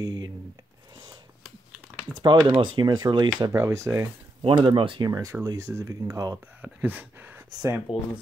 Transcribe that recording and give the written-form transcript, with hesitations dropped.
And it's probably their most humorous release, I'd probably say. One of their most humorous releases, if you can call it that. Samples and